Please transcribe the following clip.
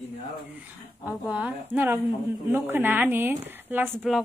Obo norok nukkhana ani last vlog.